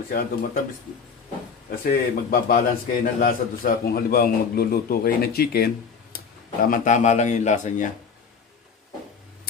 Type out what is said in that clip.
Masyado matamis. Kasi magbabalance kayo ng lasa doon sa kung halimbawa magluluto kayo ng chicken, tama-tama lang yung lasa niya.